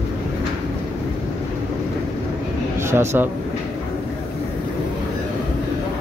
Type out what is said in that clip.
شاہ صاحب۔